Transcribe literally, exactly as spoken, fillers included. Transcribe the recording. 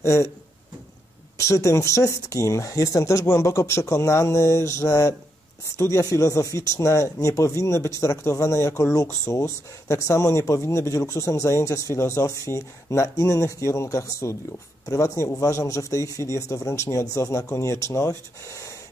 Przy tym wszystkim jestem też głęboko przekonany, że studia filozoficzne nie powinny być traktowane jako luksus, tak samo nie powinny być luksusem zajęcia z filozofii na innych kierunkach studiów. Prywatnie uważam, że w tej chwili jest to wręcz nieodzowna konieczność.